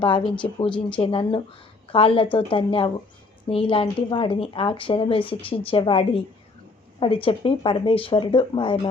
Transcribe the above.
భావించి పూజించే నన్ను కాళ్ళతో తన్నావు. నీలాంటి వాడిని ఆ క్షణమే శిక్షించేవాడిని అని చెప్పి పరమేశ్వరుడు మాయమ.